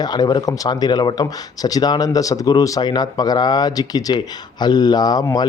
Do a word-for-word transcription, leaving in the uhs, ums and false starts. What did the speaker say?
அனைவருக்கும் சாந்தி நிலவட்டும். சச்சிதானந்த சத்குரு சாய்நாத் மகராஜ் கி ஜெய். அல்லா.